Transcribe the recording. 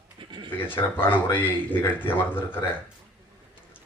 மிகச் சிறப்பான உரையை நிகழ்த்தி அமர்ந்திருக்கிற.